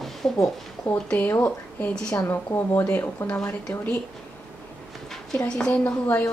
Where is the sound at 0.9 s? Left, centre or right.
Left.